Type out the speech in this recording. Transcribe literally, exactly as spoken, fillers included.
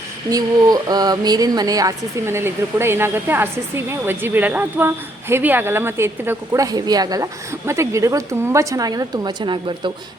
ನೀವು ಆ, ಮೇಲಿನ ಮನೆ R C C ಮನೇಲಿ ಇದ್ದರೂ ಕೂಡ ಏನಾಗುತ್ತೆ, R C C ವಜ್ಜಿ ಬೀಳಲ್ಲ ಅಥವಾ ಹೆವಿ ಆಗಲ್ಲ, ಮತ್ತು ಎತ್ತಿಡೋಕ್ಕೂ ಕೂಡ ಹೆವಿ ಆಗಲ್ಲ. ಮತ್ತು ಗಿಡಗಳು ತುಂಬ ಚೆನ್ನಾಗಿ ಅಂದರೆ ತುಂಬ ಚೆನ್ನಾಗಿ ಬರ್ತವೆ.